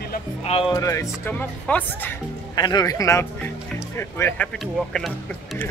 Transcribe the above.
Fill up our stomach first, and we're happy to walk now.